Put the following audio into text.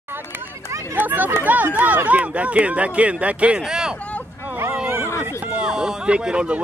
Go, Sophie, go, go. Back in, back in, back in, back in. Don't take it all the way.